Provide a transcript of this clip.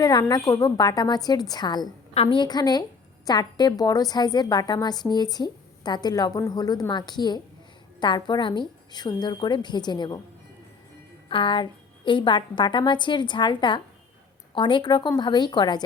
রান্না করব বাটা মাছের ঝাল। আমি এখানে 4টে বড় সাইজের বাটা মাছ নিয়েছি, তাতে লবণ হলুদ মাখিয়ে তারপর আমি সুন্দর করে ভেজে নেব। আর এই বাটা মাছের ঝালটা অনেক রকমভাবেই করা যায়।